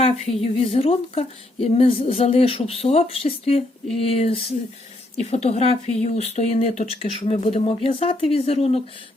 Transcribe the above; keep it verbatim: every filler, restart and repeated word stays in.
Фотографію візерунка ми залишу в сообществі і, і фотографію з тої ниточки, що ми будемо в'язати візерунок.